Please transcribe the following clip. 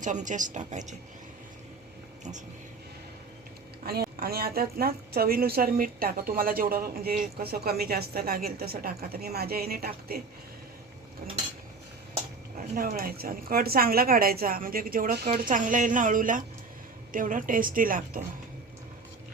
चमचेच टाकायचे असं. आणि आता ना चवीनुसार मीठ टाका. तुम्हाला जेवढं म्हणजे कसं कमी जास्त लागेल तसं टाका. तर मी माझ्या याने टाकते. पण ढवळायचं आणि कट चांगला काढायचा, म्हणजे जेवढं कट चांगला येईल ना अळूला तेवढं टेस्टी लागतो.